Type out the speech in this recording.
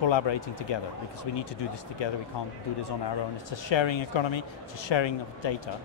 Collaborating together, because we need to do this together. We can't do this on our own. It's a sharing economy, it's a sharing of data.